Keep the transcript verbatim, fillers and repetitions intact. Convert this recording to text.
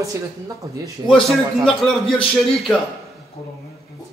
وسيلة النقل ديال الشركة. وسيلة النقل ديال الشركة.